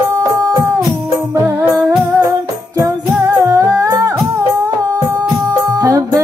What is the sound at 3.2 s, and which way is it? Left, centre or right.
Music, right.